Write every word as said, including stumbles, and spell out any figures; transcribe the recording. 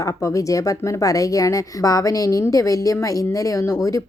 അപ്പോൾ വിജയപത്മൻ പറയുകയാണ്, ഭാവനെ, നിന്റെ വല്യമ്മ ഇന്നലെയൊന്നും ഒരു